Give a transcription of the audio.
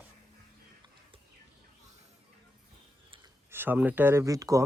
সামনের টায়ারে বিট কম।